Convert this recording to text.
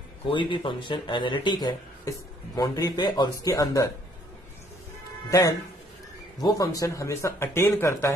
कोई भी function analytic है इस बाउंड्री पे और उसके अंदर, then वो फंक्शन हमेशा अटेन करता है।